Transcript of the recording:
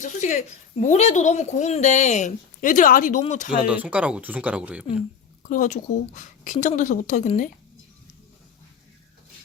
솔직히 모래도 너무 고운데 애들 알이 너무 잘. 누나 너 손가락으로 두 손가락으로 해요. 그냥. 응. 그래가지고 긴장돼서 못하겠네.